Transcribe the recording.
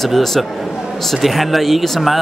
Så videre. Så det handler ikke så meget.